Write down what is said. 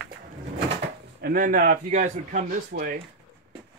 And then if you guys would come this way,